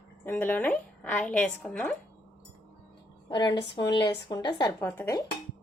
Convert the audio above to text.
ఇందులోనే ఆయిల్ వేసుకుందాం. 2 స్పూన్లు వేసుకుంటే సరిపోతుంది.